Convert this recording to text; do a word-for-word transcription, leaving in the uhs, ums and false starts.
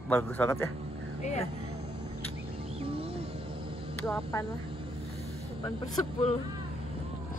Bagus banget ya. Iya. Delapan lah. Delapan per sepuluh.